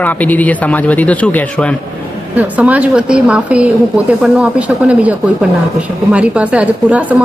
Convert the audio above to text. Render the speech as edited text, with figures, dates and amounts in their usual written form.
પણ આપી દીધી છે સમાજ વતી, તો શું કહેશો એમ? સમાજ વતી માફી હું પોતે પણ ન આપી શકું ને બીજા કોઈ પણ ના આપી શકું. મારી પાસે આજે પૂરા સમાજ.